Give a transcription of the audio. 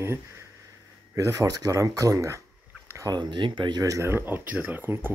Bu yerda fartuklar ham qilingan. Холодильник, bergi olib ketadilar.